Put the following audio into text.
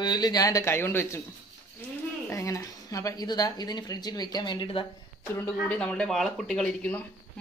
ഞാൻ എന്റെ കൈ കൊണ്ട് വെച്ചു. എങ്ങനെ? അപ്പം ഇതാ ഇതിന് ഫ്രിഡ്ജിൽ വെക്കാൻ വേണ്ടിയിട്ട് ഇതാ ചുരുണ്ട് കൂടി നമ്മളുടെ വാളക്കുട്ടികൾ ഇരിക്കുന്നു.